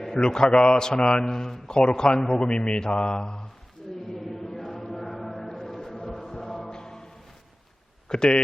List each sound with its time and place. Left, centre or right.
0.0 s a man's voice: centre
4.1 s chant: centre
6.7 s music: centre
8.1 s a man's voice: centre